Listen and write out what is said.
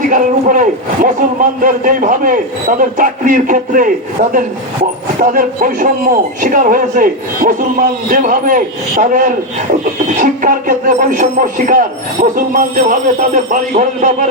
অধিকারের উপরে মুসলমানদের যেইভাবে তাদের চাকরির ক্ষেত্রে তাদের তাদের বৈষম্য শিকার হয়েছে, মুসলমান যেভাবে তাদের শিক্ষার ক্ষেত্রে বৈষম্য শিকার, মুসলমান যেভাবে তাদের বাড়ি ঘরের ব্যাপারে।